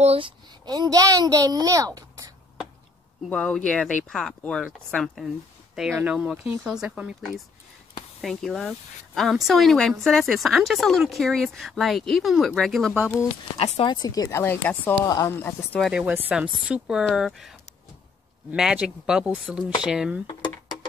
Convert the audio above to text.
And then they melt. Well, yeah, they pop or something. They are no more. Can you close that for me, please? Thank you, love. So anyway, so that's it. So I'm just a little curious. Like, even with regular bubbles, I start to get, like, I saw at the store there was some super magic bubble solution.